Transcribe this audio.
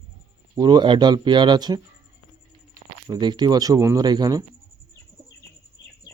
পুরো adult pair আছে, দেখতেই পাচ্ছ বন্ধুরা এখানে।